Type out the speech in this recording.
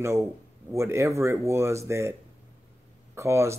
Whatever it was that caused